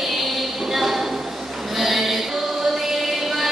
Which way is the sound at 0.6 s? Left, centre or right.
Centre.